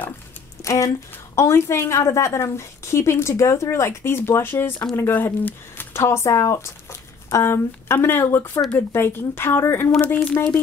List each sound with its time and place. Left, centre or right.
0.7 s a woman's voice: left
5.9 s speech: left
9.9 s speech: centre